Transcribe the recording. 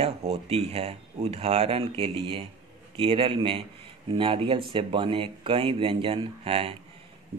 होती है। उदाहरण के लिए केरल में नारियल से बने कई व्यंजन हैं।